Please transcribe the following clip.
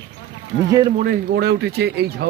নিজের মনে গড়ে উঠেছে এই ঝাউ।